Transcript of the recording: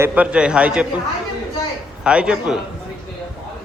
Hyper జై, hi చెప్పు, hi చెప్పు.